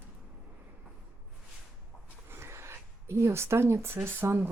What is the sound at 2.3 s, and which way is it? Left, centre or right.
Speech, right.